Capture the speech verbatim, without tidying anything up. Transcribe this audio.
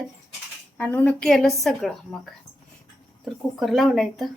आणून केलं सगळं. मग तर कुकर लावला इथं.